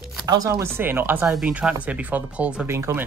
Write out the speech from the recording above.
As I was saying, or as I've been trying to say before the polls have been coming,